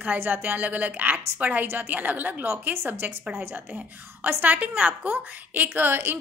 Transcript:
सिखाए जाते हैं, अलग अलग एक्ट्स पढ़ाई जाती हैं, अलग अलग लॉ के सब्जेक्ट्स पढ़ाए जाते हैं। और स्टार्टिंग में आपको एक